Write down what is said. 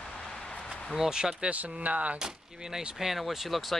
And we'll shut this and give you a nice pan of what she looks like.